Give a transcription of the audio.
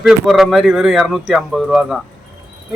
போடுற மாதிரி வெறும் 250 ரூபா தான்.